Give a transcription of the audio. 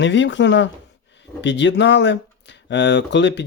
Не вімкнена, під'єднали. Коли